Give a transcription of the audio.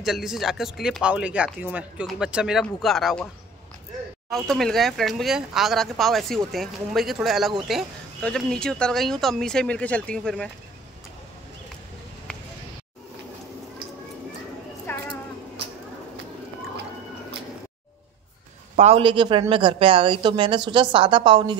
जल्दी से जाकर उसके लिए पाव लेके आती हूँ मैं, क्योंकि बच्चा मेरा भूखा आ रहा हुआ। पाव तो मिल गए हैं फ्रेंड मुझे, आगरा के पाव ऐसे ही होते हैं, मुंबई के थोड़े अलग होते हैं। तो जब नीचे उतर गई हूँ तो अम्मी से ही मिल के चलती हूँ फिर मैं। पाव लेके फ्रेंड मैं घर पे आ गई, तो मैंने सोचा सादा पाव नहीं।